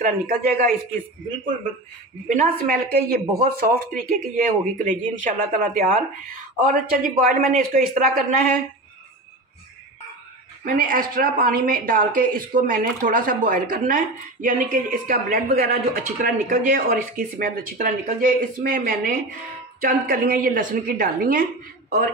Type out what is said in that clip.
तरह निकल जाएगा। इसकी बिल्कुल बिना स्मेल के ये बहुत सॉफ्ट तरीके की ये होगी कलेजी इंशाअल्लाह ताला तैयार। और अच्छा जी, बॉयल मैंने इसको इस तरह करना है, मैंने एक्स्ट्रा पानी में डाल के इसको मैंने थोड़ा सा बॉयल करना है, यानी कि इसका ब्लड वगैरह जो अच्छी तरह निकल जाए और इसकी स्मेल अच्छी तरह निकल जाए। इसमें मैंने चंद कलियाँ ये लहसुन की डालनी है और।